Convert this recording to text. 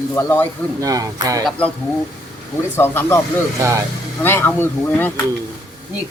ตัวลอยขึ้น ใช่ กับเราถูถูได้สองสามรอบเลิก ใช่ ใช่ไหมเอามือถูใช่ไหม อืม นี่